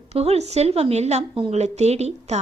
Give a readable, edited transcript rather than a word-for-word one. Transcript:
புகழ், செல்வம் எல்லாம் உங்களை தேடி.